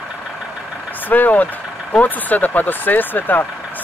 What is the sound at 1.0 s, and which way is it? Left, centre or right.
Speech, left.